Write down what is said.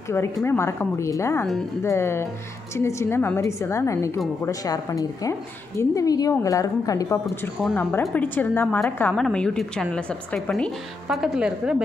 வரைக்குமே மறக்க முடியல. அந்த சின்ன சின்ன மெமரிஸை தான் நான் இன்றைக்கி உங்கள் கூட ஷேர் பண்ணியிருக்கேன். இந்த வீடியோ உங்கள் எல்லாருக்கும் கண்டிப்பாக பிடிச்சிருக்கோன்னு நம்புகிறேன். பிடிச்சிருந்தால் மறக்காமல் நம்ம யூடியூப் சேனலை சப்ஸ்கிரைப் பண்ணி பக்கத்தில் இருக்கிற